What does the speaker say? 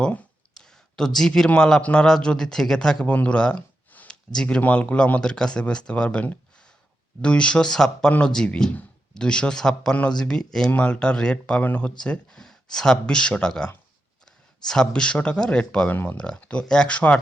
তো জিপির মাল আপনারা যদি থেকে থাকে বন্ধুরা, জিপির মালগুলো আমাদের কাছে বেচতে পারবেন। 256 জিবি, 256 জিবি এই মালটার রেট পাবেন হচ্ছে 2600 টাকা, 2600 টাকা রেট পাবেন বন্ধুরা। তো 128।